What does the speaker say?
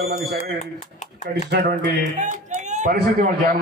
మంది కట్టించినటువంటి పరిస్థితి వాళ్ళ జగన్.